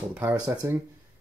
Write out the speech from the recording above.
Or the power setting.